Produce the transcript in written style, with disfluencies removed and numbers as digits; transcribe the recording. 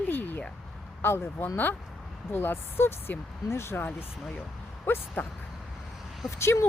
Але вона була зовсім не жалісною. Ось так. Вчимо.